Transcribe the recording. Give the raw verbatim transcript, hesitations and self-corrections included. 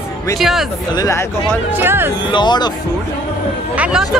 With Cheers. A little alcohol. Cheers. A lot of food. And lots of